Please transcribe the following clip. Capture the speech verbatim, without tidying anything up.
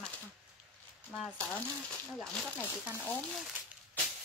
Mặt mà sợ nó nó rộng, cấp này chị Thanh ốm đó.